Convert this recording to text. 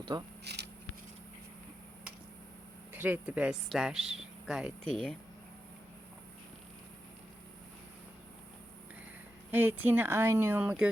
Oldu. Pretty Best'ler gayet iyi. Evet, yine aynı.